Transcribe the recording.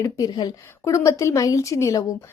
எடுப்பீர்கள். குடும்பத்தில் மகிழ்ச்சி நிலவும்.